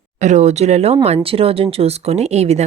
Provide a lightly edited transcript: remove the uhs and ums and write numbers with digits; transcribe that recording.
రోజులలో మంచి రోజును చూసుకొని ఈ విధంగా.